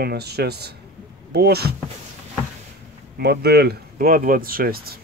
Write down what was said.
У нас сейчас Bosch модель 226.